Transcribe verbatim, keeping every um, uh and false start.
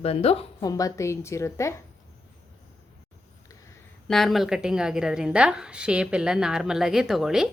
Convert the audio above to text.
ಬಂದು ಒಂಬತ್ತು ಇಂಚ್ ಇರುತ್ತೆ. ನಾರ್ಮಲ್ ಕಟ್ಟಿಂಗ್ ಆಗಿರೋದ್ರಿಂದ ಶೇಪ್ ಎಲ್ಲ ನಾರ್ಮಲಾಗೇ ತೊಗೊಳ್ಳಿ.